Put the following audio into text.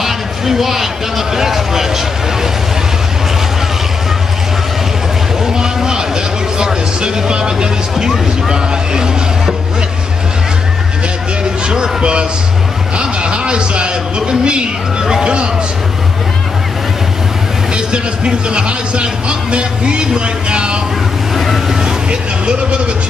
And three wide down the backstretch. Oh my, my, that looks like the 75 of Dennis Peters, if I am correct. And that Daddy Shark bus on the high side looking mean. Here he comes. It's Dennis Peters on the high side hunting that lead right now. Getting a little bit of a